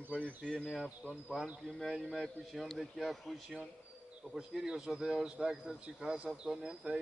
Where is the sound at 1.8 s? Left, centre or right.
Centre.